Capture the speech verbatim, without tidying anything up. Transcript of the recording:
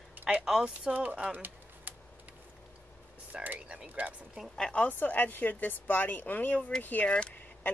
I also, um, sorry, let me grab something. I also adhered this body only over here and